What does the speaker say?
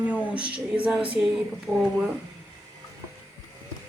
І зараз я її попробую.